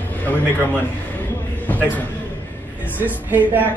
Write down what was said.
And we make our money. Next one. Is this payback?